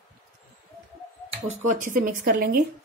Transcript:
उसको अच्छे से मिक्स कर लेंगे।